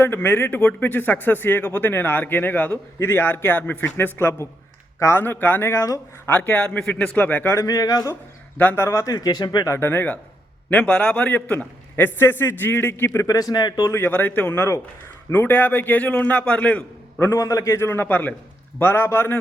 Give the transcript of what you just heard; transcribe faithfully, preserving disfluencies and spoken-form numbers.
Merit కొట్టించి success చేయకపోతే నేను ఆర్కేనే కాదు. ఇది RK army fitness club కాను కానే కాదు, RK army fitness club అకాడమీయే కాదు, దాని తర్వాత ఇది కేశంపేట అడ్డనే కాదు. నేను బరాబర్ చెప్తున్నా, ఎస్ఎస్సి జీడీకి ప్రిపరేషన్ అయ్యేటోళ్ళు ఎవరైతే ఉన్నారో, నూట యాభై కేజీలు ఉన్నా పర్లేదు, రెండు వందల కేజీలు ఉన్నా పర్లేదు, బరాబర్ నేను.